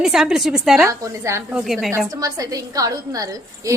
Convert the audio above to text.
Samples చూపిస్తారా? కొన్ని samples. Okay, madam. Customers అయితే ఇంకా అడుగుతున్నారు.